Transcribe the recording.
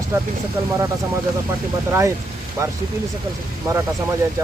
महाराष्ट्रातील सकल मराठा समाजाचा पाठिंबा तर आहेच, बार्शीतील सकल मराठा समाज यांच्या.